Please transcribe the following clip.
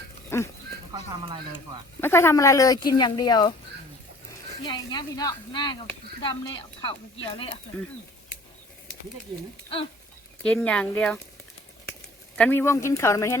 ไม่ค่อยทำอะไรเลยกว่า ไม่ค่อยทำอะไรเลยกินอย่างเดียว ใหญ่เงี้ยพี่น้องหน้ากับดำเลยเข่ากับเกี่ยวเลย นี่จะกิน กินอย่างเดียว กันมีวงกินข้าวมันเห็น